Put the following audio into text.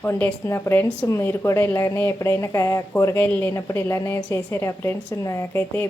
వండేస్తున్నా friends. మీరు కూడా ఇలానే ఎప్పుడైనా కూరగాయలు లేనప్పుడు ఇలానే చేసారా ఫ్రెండ్స్? నాకైతే.